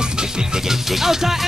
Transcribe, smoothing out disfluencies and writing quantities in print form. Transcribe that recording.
Outside.